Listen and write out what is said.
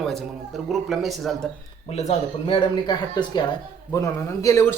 बनवायचं म्हणून. तर ग्रुपला मेसेज आला होता, म्हणलं जाऊ दे, पण मॅडमने काय हट्टच केला बनवणार. आणि गेल्या वर्षी.